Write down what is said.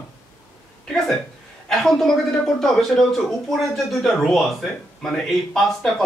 ঠিক আছে? এখন তোমাকে যেটা করতে হবে সেটা হচ্ছে উপরের যে দুইটা রো আছে, মানে এই পাঁচটা।